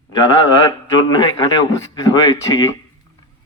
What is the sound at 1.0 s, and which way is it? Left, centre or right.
A man's voice, centre.